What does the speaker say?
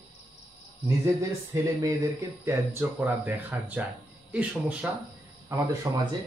নিজেদের ছেলে মেয়েদেরকে ত্যায্য করা দেখা যায়। এই সমস্যা আমাদের সমাজে।